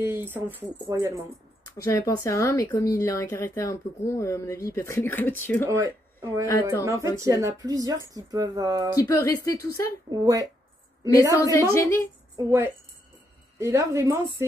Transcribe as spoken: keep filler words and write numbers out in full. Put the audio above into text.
Il s'en fout royalement. J'avais pensé à un, mais comme il a un caractère un peu con, euh, à mon avis, il pèterait les clôtures. Ouais, ouais, ouais. Mais en fait, Attends, ok. il y en a plusieurs qui peuvent... euh, Qui peut rester tout seul? Ouais. Mais, là, vraiment, sans être gêné. Ouais. Et là, vraiment, c'est...